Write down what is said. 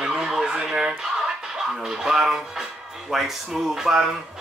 Numerals in there. You know, the bottom, white smooth bottom.